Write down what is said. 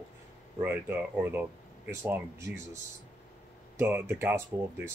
right? Or the Islamic Jesus, the gospel of the